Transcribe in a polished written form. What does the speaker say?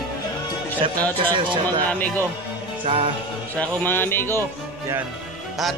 Shout out sa akong mga amigo. Sa akong mga amigo. Yan. At